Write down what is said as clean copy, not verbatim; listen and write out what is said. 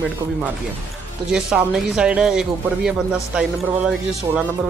को भी मार दिया। तो ये सामने की साइड है, एक ऊपर भी है बंदा 27 नंबर वाला, एक जो 16 नंबर।